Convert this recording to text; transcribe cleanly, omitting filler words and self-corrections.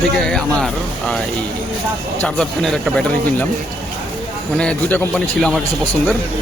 থেকে আমার এই চার্জার ফ্যানের একটা ব্যাটারি কিনলাম। মানে দুইটা কোম্পানি ছিল আমার কাছে পছন্দের।